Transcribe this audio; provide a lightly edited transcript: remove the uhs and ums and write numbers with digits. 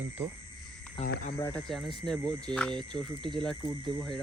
তো আর আমরা একটা চ্যালেঞ্জ নেব যে 64 জেলা ট্যুর দেবো।